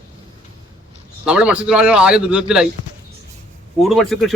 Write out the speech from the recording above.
നമ്മുടെ മത്സ്യത്തൊഴിലാളികൾ ആകെ ദുരിതത്തിലായി. കൂട് മത്സ്യകൃഷി.